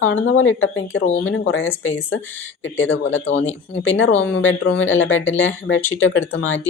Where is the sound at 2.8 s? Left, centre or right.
Left.